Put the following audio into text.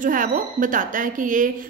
जो है वो बताता है कि ये।